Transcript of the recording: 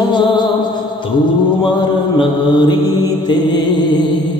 তোমার নারীতে।